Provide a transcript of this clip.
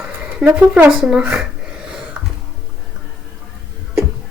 No po prostu, no.